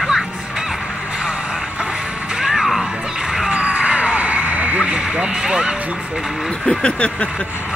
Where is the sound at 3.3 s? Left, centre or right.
Centre.